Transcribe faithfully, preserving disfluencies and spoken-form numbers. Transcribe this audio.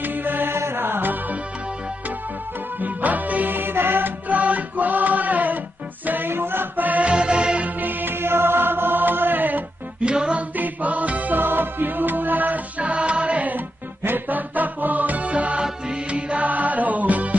Arriverà. Mi batti dentro il cuore, sei una fede il mio amore, io non ti posso più lasciare e tanta forza ti darò.